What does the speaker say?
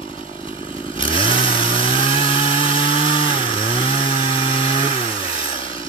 (no speech)